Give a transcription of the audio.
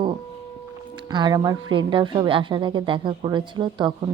আর আমার ফ্রেন্ডরাও সব আসার আগে দেখা করেছিল, তখন।